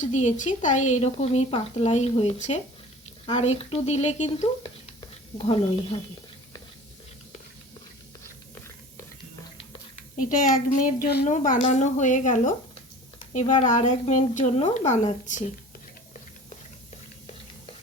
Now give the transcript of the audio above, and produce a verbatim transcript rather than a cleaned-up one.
দিয়েছি, তাই এরকমই পাতলাই হয়েছে। আর একটু দিলে কিন্তু ঘনই হবে। এটা এক মেয়ের জন্য বানানো হয়ে গেল। এবার আর এক মেয়ের জন্য বানাচ্ছি।